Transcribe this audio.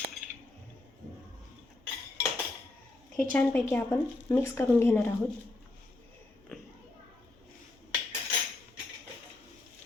हे छानपैकी आपण मिक्स करून घेणार आहोत.